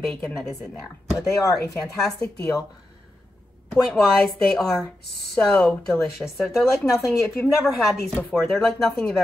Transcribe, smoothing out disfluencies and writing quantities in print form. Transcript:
Bacon that is in there. But they are a fantastic deal. Point-wise, they are so delicious. They're like nothing, if you've never had these before, they're like nothing you've